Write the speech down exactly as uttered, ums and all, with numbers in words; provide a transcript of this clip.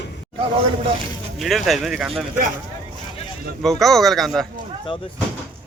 Medium size मध्ये कांदा मित्रांनो. भाऊ, का भाव गेला कांदा? चौदाशे.